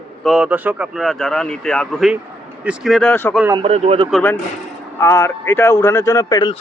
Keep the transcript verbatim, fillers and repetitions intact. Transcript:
তো দর্শক, আপনারা যারা নিতে আগ্রহী স্ক্রিনে দেওয়া সকল নাম্বারে যোগাযোগ করবেন। আর এটা উঠানোর জন্য প্যাডেল।